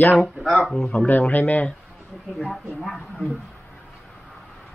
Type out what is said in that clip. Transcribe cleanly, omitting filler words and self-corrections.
ยัง หอมแดงมาให้แม่ โอเคครับเก่งมาก